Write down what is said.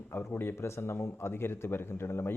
அவர்களுடைய பிரசன்னமும் அதிகரித்து வருகின்ற நிலைமை.